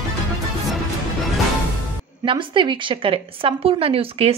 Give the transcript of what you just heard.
ನಮಸ್ತೆ ವೀಕ್ಷಕರೇ, ಸಂಪೂರ್ಣ ನ್ಯೂಸ್ಗೆ.